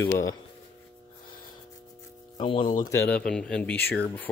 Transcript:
I want to look that up and be sure before.